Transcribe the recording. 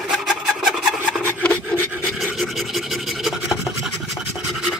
(no speech)